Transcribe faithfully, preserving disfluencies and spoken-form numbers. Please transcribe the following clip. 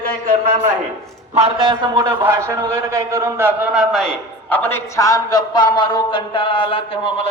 काही करणार नाही, फार काय असं मोठं भाषण वगैरे काही करून दाखवणार नाही. आपण एक छान गप्पा मारू. कंटाळा आला तेव्हा मला.